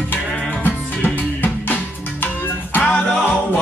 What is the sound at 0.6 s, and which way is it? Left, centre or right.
Music, left.